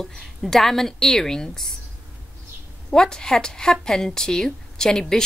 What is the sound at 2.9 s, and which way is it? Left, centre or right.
Speech, centre.